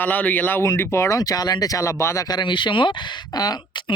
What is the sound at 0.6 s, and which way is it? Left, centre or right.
Speech, left.